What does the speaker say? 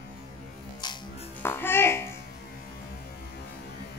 Hey.